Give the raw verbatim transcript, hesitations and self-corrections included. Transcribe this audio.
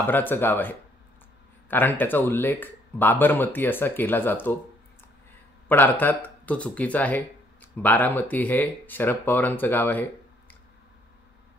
बाबराचं गाव आहे, कारण त्याचा उल्लेख बाबरमती असा केला जातो, पण अर्थात तो चुकीचा आहे. बारामती हे शरद पवारांचं गाव आहे.